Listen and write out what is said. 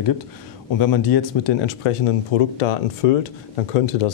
Gibt. Und wenn man die jetzt mit den entsprechenden Produktdaten füllt, dann könnte das